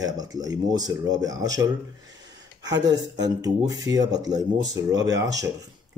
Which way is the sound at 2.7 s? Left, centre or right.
Centre.